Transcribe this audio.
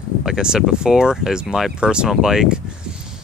Like I said before, it is my personal bike.